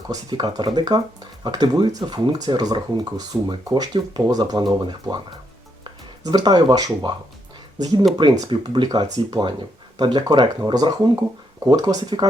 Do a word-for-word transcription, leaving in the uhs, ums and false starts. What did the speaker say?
Класифікатора Д К активується функція розрахунку суми коштів по запланованих планах. Звертаю вашу увагу: згідно принципів публікації планів та для коректного розрахунку, код класифікатора.